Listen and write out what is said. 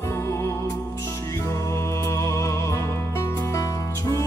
봅시다.